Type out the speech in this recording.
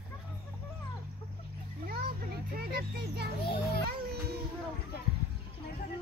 No, but it turned upside down.